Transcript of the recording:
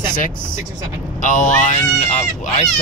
Six? 6 or 7. Oh, I.